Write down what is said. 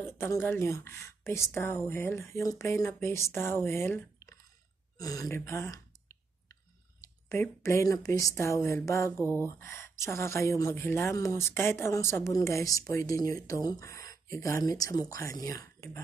Tanggal nyo. Face towel. Yung plain na face towel. Diba? Plain na face towel bago saka kayo maghilamos. Kahit anong sabon guys, pwede nyo itong igamit sa mukha nyo. Diba?